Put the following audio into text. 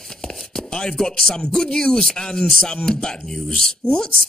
I've got some good news and some bad news. What's